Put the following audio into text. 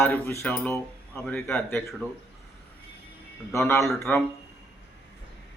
Tariff విషయంలో America అధ్యక్షుడు Donald Trump.